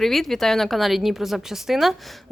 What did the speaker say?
Привіт, вітаю на каналі Дніпрозапчастина.